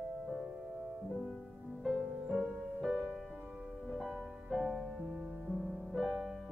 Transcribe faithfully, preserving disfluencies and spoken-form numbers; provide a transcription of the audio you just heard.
(no speech)